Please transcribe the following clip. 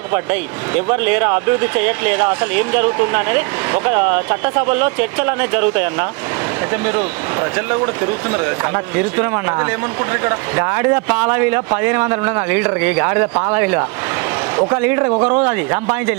పడ్డాయి, ఎవరు లేరా, అభివృద్ధి చేయట్లేదా, అసలు ఏం జరుగుతుంది అనేది ఒక చట్టసభల్లో చర్చలు అనేది జరుగుతాయి అన్న. అయితే మీరు ప్రజల్లో కూడా తిరుగుతున్నారు కదా? అన్న, తిరుగుతున్నామన్న. ప్రజలు ఏమనుకుంటారు ఇక్కడ? గాడిద పాల విలువ 1500 ఉన్నది లీటర్కి. గాడిద పాల విలువ ఒక లీటర్కి ఒక రోజు అది సంపాదించే.